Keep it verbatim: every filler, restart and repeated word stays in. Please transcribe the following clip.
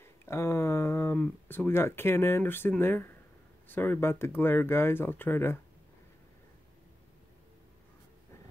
Um, so we got Ken Anderson there. Sorry about the glare, guys. I'll try to.